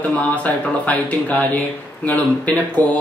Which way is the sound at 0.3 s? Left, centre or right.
Left.